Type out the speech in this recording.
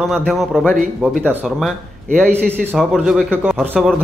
ଗଣମାଧ୍ୟମ ପ୍ରଭାରୀ ବବିତା ଶର୍ମା, ଏଆଇସିସି ସହପର୍ଯ୍ୟବେକ୍ଷକ ହର୍ଷବର୍ଦ୍ଧନ।